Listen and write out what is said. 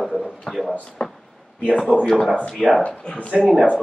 Να το διαβάσετε. Η αυτοβιογραφία δεν είναι.